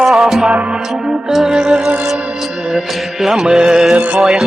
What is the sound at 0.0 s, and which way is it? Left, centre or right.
Music, centre.